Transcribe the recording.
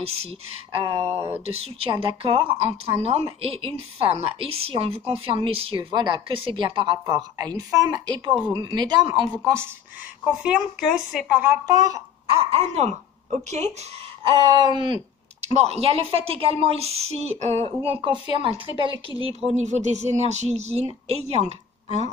Ici, de soutien, d'accord, entre un homme et une femme. Ici, on vous confirme, messieurs, voilà, que c'est bien par rapport à une femme. Et pour vous, mesdames, on vous confirme que c'est par rapport à un homme. Ok. Bon, il y a le fait également ici où on confirme un très bel équilibre au niveau des énergies yin et yang. Hein.